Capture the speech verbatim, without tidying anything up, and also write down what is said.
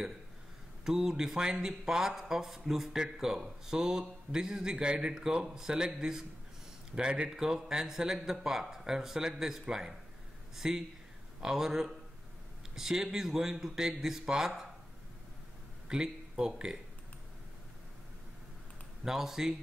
To define the path of lofted curve. So this is the guided curve. Select this guided curve and select the path and select the spline. See, our shape is going to take this path. Click OK. Now see.